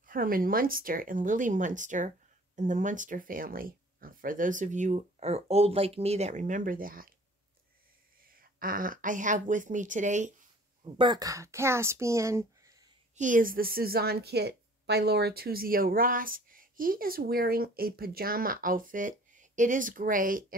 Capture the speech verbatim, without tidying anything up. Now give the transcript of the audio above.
Herman Munster and Lily Munster and the Munster family. Uh, for those of you who are old like me that remember that. Uh, I have with me today Burke Caspian. He is the Suzanne kit by Laura Tuzio Ross. He is wearing a pajama outfit. It is gray.